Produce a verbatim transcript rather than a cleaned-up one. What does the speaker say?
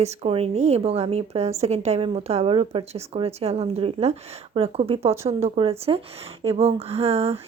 করিনি এবং আমি সেকেন্ড টাইমের মতো আবারও পারচেস করেছি। আলহামদুলিল্লাহ, ওরা খুবই পছন্দ করেছে এবং।